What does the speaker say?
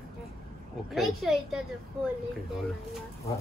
Okay. Make sure it doesn't fall in Okay, hold on.